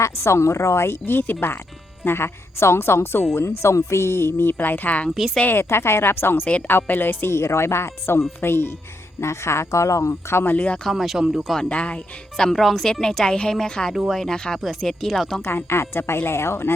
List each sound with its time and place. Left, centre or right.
0.0 s speech: left
3.3 s speech: left
5.1 s speech: centre
5.6 s a woman's voice: left
9.2 s speech: left
10.4 s speech: left
10.8 s speech: centre
11.7 s speech: left
12.5 s speech: centre
12.9 s a woman's voice: centre
14.6 s speech: centre
15.4 s a woman's voice: left